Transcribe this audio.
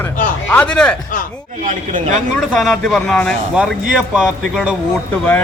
അതിനെ ഞങ്ങളുടെ സ്ഥാനാർത്ഥി പറഞ്ഞാണ് വർഗീയ പാർട്ടികളുടെ വോട്ട്.